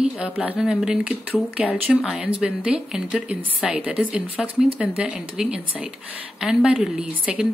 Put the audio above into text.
plasma membrane ke through calcium ions when they enter inside. That is, influx means when they are entering inside. And by release, second